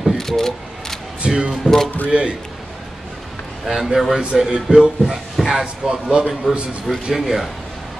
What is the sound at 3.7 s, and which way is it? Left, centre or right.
Speech, centre.